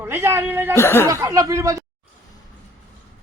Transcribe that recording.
લઈ જા, લઈ જા. ખાટલા પેલી બાજુ.